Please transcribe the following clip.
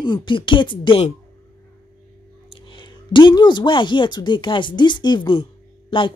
Implicate them. The news wey I hear today, guys, this evening, like.